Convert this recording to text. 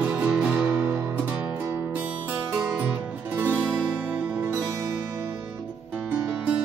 (no speech)